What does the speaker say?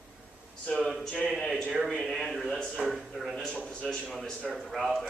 So J and A, Jeremy and Andrew, that's their initial position when they start the route there.